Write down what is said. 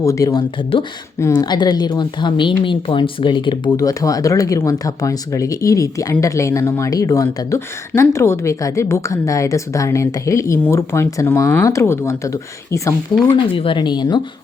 ಓದಿರುವಂಥದ್ದು. ಅದರಲ್ಲಿರುವಂತಹ main main ಪಾಯಿಂಟ್ಸ್ಗಳಿಗಿರ್ಬೋದು ಅಥವಾ ಅದರೊಳಗಿರುವಂತಹ ಪಾಯಿಂಟ್ಸ್ಗಳಿಗೆ ಈ ರೀತಿ ಅಂಡರ್ಲೈನನ್ನು ಮಾಡಿ ಇಡುವಂಥದ್ದು. ನಂತರ ಓದಬೇಕಾದ್ರೆ ಭೂಕಂದಾಯದ ಸುಧಾರಣೆ ಅಂತ ಹೇಳಿ ಈ ಮೂರು ಪಾಯಿಂಟ್ಸನ್ನು ಮಾತ್ರ ಓದುವಂಥದ್ದು. ಈ ಸಂಪೂರ್ಣ ವಿವರಣೆಯನ್ನು.